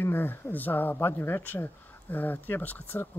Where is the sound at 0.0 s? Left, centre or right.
Left.